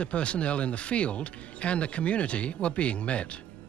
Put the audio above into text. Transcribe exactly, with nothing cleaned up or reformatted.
The personnel in the field and the community were being met.